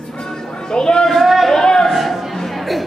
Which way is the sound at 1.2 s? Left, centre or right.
Centre.